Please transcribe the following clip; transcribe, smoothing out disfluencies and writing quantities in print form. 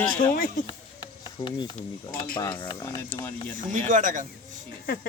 সুমি। সুমি সুমি করে পাগলা। মানে তোমার ইয়ে। সুমি কয় টাকা? ঠিক আছে।